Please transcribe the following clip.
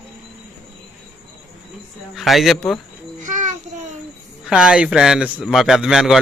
Hi చెప్పు. Hi friends. మా పెద్ద మేనగోళ్ళు.